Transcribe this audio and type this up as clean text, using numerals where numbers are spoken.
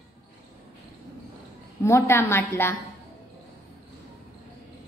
મોટા માટલા.